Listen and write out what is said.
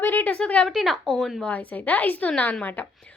Rate వస్తుంది కాబట్టి నా ఓన్ వాయిస్ అయితే ఇస్తున్నా అనమాట.